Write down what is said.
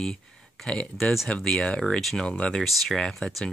It does have the original leather strap that's in